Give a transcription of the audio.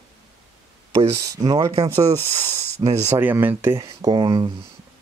Pues no alcanzas necesariamente con